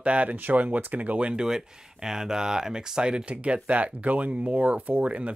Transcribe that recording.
That and showing what's going to go into it. And I'm excited to get that going more forward in the